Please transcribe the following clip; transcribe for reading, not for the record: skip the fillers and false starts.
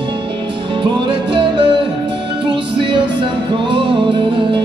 Pored tebe pustio sam korene.